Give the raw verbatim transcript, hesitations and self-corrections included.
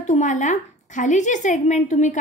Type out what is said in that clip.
तुम्हाला खाली जी सेगमेंट तुम्ही.